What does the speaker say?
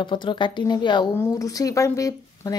ପତ୍ର କାଟି ନେବି। ଆଉ ମୁଁ ରୋଷେଇ ପାଇଁ ବି ମାନେ।